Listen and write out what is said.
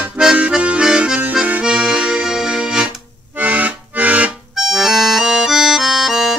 (no speech)